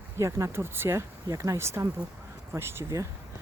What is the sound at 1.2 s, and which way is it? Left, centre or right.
Speech, right.